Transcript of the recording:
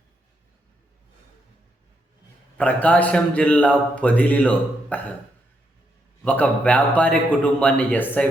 ప్రకాశం జిల్లా పొదిలిలో ఒక వ్యాపారి కుటుంబాన్ని ఎస్ఐ.